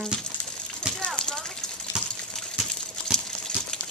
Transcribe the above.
Take it out, brother.